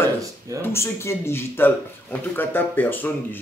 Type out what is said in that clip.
Tout ce qui est digital, en tout cas ta personne digitale.